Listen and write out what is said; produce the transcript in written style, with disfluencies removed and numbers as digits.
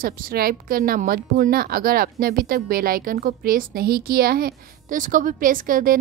Subscribe करना मत भूलना। अगर आपने अभी तक बेल आइकन को प्रेस नहीं किया है तो इसको भी प्रेस कर देना।